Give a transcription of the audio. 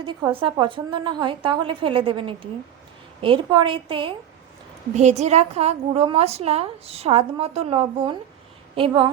যদি খোসা পছন্দ না হয় তাহলে ফেলে দেবেন এটি। এরপর এতে ভেজে রাখা গুঁড়ো মশলা, স্বাদ মতো লবণ এবং